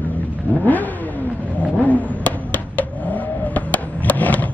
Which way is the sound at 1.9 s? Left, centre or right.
Left.